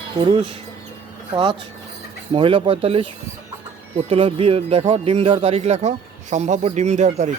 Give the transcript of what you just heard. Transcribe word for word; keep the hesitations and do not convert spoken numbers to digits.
পুরুষ পাঁচ, মহিলা পঁয়তাল্লিশ। উত্তোলন দেখো, ডিম দেওয়ার তারিখ লেখো, সম্ভাব্য ডিম দেওয়ার তারিখ।